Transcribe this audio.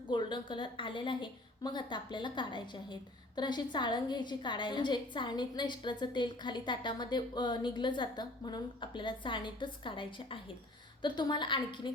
Golden colour आलेला आहे. मग आता आपल्याला काढायचे आहेत. तर अशी चाळण घ्यायची काढायला, म्हणजे चाळणीतनं एक्स्ट्राचं तेल खाली ताटामध्ये निघलं जातं, म्हणून आपल्याला चाळणीतच काढायचे आहेत. तर तुम्हाला आणखीन एक